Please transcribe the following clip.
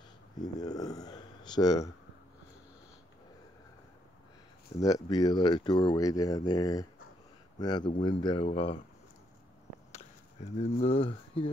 You know, so, and that'd be another doorway down there. We have the window up. And then, you